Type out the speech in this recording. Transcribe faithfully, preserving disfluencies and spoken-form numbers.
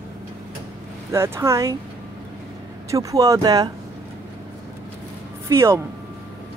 The time to pull the film.